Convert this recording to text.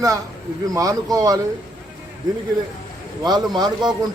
ఇవి మానుకోవాలి. దీనికి వాళ్ళు మానుకోకుండా.